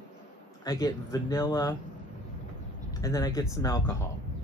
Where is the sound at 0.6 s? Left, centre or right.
Centre.